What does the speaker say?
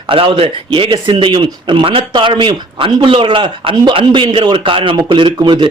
அதாவது ஏக சிந்தையும் மனத்தாழ்மையும் அன்புள்ளவர்களாக அன்பு என்கிற ஒரு காரியம் நமக்குள் இருக்கும் பொழுது.